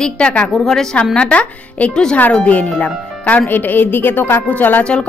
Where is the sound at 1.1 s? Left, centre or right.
Centre.